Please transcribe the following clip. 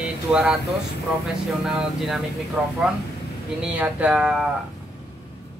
200 profesional dynamic microphone. Ini ada.